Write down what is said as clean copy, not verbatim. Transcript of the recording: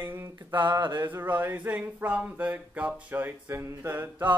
That is rising from the gobshites in the.